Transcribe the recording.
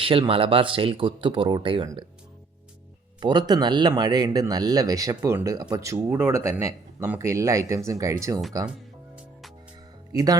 Special Malabar style കൊത്തു പൊറോട്ടയും ഉണ്ട്. പുറത്ത് നല്ല മഴയുണ്ട്, നല്ല വിശപ്പുണ്ട്. അപ്പോൾ ചൂടോടെ തന്നെ നമുക്ക് എല്ലാ ഐറ്റംസും കഴിച്ചു നോക്കാം. ഇതാണ്.